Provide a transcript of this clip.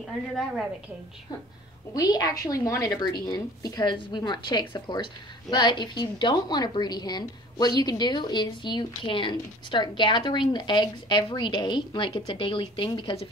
Under that rabbit cage. We actually wanted a broody hen because we want chicks, of course. Yeah. But if you don't want a broody hen, what you can do is you can start gathering the eggs every day, like it's a daily thing, because if